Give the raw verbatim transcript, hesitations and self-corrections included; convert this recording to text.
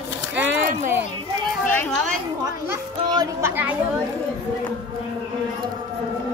អាមែន ហើយហើយរត់ណាអើយបាក់ដៃអើយ។